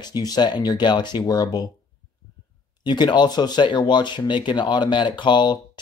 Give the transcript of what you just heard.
You set in your Galaxy wearable. You can also set your watch to make an automatic call.